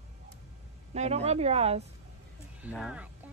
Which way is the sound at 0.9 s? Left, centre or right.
Centre.